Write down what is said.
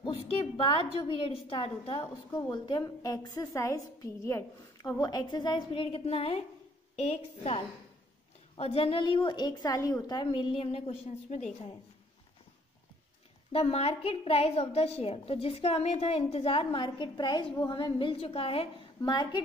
उसके बाद जो पीरियड स्टार्ट होता है उसको बोलते हैं हम एक्सरसाइज पीरियड। और वो एक्सरसाइज पीरियड कितना है? 1 साल। और जनरली वो 1 साल ही होता है, मेनली हमने क्वेश्चंस में देखा है। The market price of the share, तो जिसका हमें था इंतजार मार्केट प्राइस, वो हमें मिल चुका है। मार्केट।